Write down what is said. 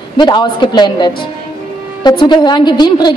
Wird ausgeblendet. Dazu gehören gewinnbringende